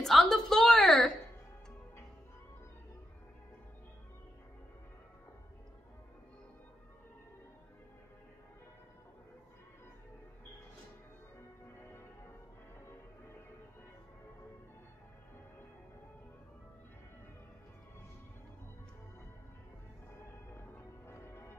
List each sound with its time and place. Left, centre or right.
0.0 s a sound: centre
11.8 s music: left
20.5 s change ringing: left